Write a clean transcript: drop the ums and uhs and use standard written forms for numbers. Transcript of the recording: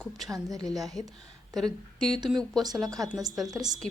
खूप छान झालेले आहेत. तर तीळ तुम्ही उपवासाला खात नसाल तर स्किप.